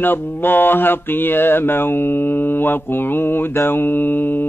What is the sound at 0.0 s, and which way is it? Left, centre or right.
Mantra, left.